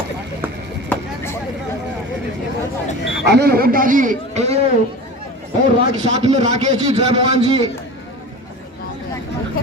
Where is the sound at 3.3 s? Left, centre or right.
Right.